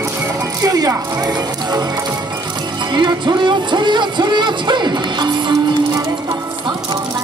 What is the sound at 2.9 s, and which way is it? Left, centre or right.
Music, right.